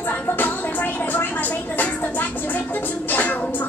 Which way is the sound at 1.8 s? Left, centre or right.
Left.